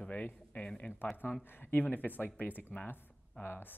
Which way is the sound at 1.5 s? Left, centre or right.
Left.